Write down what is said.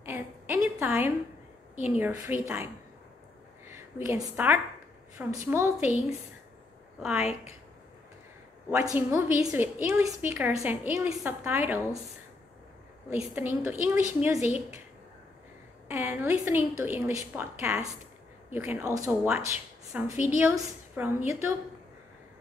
At any time in your free time. We can start from small things like watching movies with English speakers and English subtitles, listening to English music, and listening to English podcast. You can also watch some videos from YouTube.